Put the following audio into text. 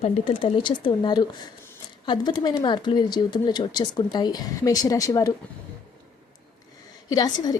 పండితులు తెలియజేస్తూ ఉన్నారు. అద్భుతమైన మార్పులు వీరి జీవితంలో చోటు చేసుకుంటాయి. మేషరాశి వారు. ఈ రాశి వారి